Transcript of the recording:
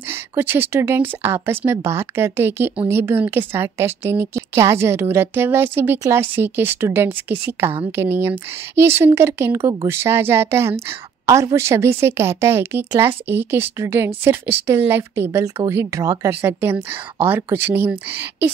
कुछ स्टूडेंट्स आपस में बात करते हैं कि उन्हें भी उनके साथ टेस्ट देने की क्या ज़रूरत है, वैसे भी क्लास सी के स्टूडेंट्स किसी काम के नहीं हैं। ये सुनकर केन को गुस्सा आ जाता है और वो सभी से कहता है कि क्लास ए के स्टूडेंट सिर्फ still life table को ही ड्रॉ कर सकते हैं और कुछ नहीं। इस।